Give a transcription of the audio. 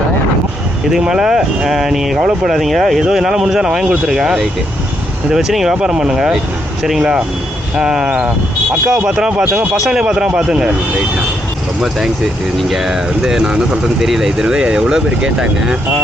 இதுக்கு மேலே நீங்கள் கவலைப்படாதீங்க. ஏதோ என்னால் முடிஞ்சால் நான் வாங்கி கொடுத்துருக்கேன். ரைட்டு. இதை வச்சு நீங்கள் வியாபாரம் பண்ணுங்கள். ரைட்ண்ணா. சரிங்களா? அக்காவை பத்திரமா பார்த்துங்க, பசங்களையும் பத்திரமா பார்த்துங்க. ரைட்ண்ணா, ரொம்ப thanks. நீங்கள் வந்து நான் என்ன சொல்கிறேன்னு தெரியல. இதுவே எவ்வளோ பேர் கேட்டாங்க.